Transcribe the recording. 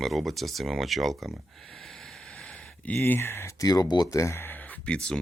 Робиться з цими мочалками. І ті роботи в підсумку.